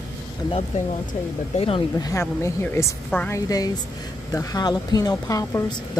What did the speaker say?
Another thing I want to tell you, but they don't even have them in here, is Fridays, the jalapeno poppers.